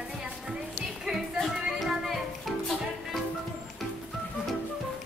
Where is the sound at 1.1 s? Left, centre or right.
Centre.